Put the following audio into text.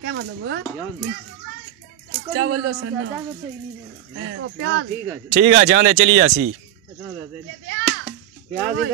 क्या मतलब? चावल तो सन्ना। ठीक है, जान दे, चली जासी।